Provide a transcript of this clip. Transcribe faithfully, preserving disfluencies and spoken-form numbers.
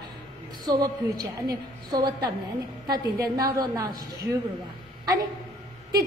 소와 퓨제 아니 소와 땀네 아니 다 된데 나로 나 주브와 아니.